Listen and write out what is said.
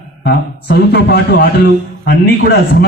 చదువుతో పాటు ఆటలు అన్నీ కూడా.